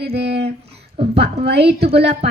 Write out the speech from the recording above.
இது வயிற்றுக்குள்ள.